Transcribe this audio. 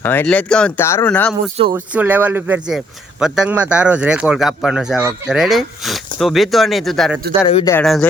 હા, એટલે જ કહું, તારું નામ ઊંચું ઊંચું લેવલ ઉપર છે. પતંગમાં તારો જ રેકોર્ડ કાપવાનો છે આ વખતે. રેડી? તું બીતો નહીં, તું તારે વિડાડા.